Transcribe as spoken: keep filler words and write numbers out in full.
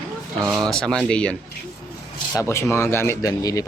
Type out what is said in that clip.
Uh, sa Monday yun. Tapos yung mga gamit doon, lilipat.